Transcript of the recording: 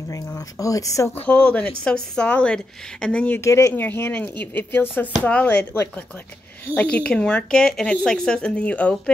Ring off. Oh, it's so cold and it's so solid. And then you get it in your hand and it feels so solid. Look, look, look. Like you can work it and it's like so, and then you open.